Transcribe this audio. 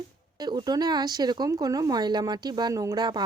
এই উঠোনে আর সেরকম কোনো ময়লা মাটি বা নোংরা।